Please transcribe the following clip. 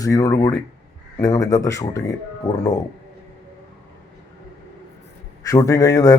സീനോട് കൂടി ഞങ്ങൾ ഇന്നത്തെ ഷൂട്ടിങ് പൂർണ്ണമാവും. ഷൂട്ടിങ് കഴിഞ്ഞ് നേരെ.